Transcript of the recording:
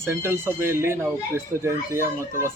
Central ಸಭೆಯಲ್ಲಿ ನಾವು ಕ್ರಿಸ್ತ ಜಯಂತಿಯ ಮತ್ತು ಹೊಸ.